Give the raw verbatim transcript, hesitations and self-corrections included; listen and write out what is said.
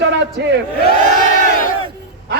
জানাচ্ছি।